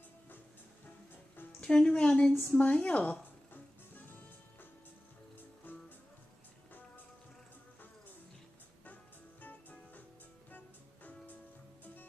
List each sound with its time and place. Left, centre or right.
1.6 s a woman's voice: centre
5.7 s music: left
9.4 s music: left
11.8 s music: left